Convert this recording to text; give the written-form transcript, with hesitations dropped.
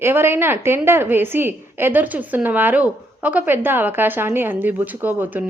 ఎవరైనా టెండర్ వేసి ఎదురు చూస్తున్న వారు ఒక పెద్ద అవకాశాన్ని అందిపుచ్చుకోబోతున్నారు.